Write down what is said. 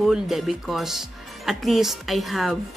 Because at least I have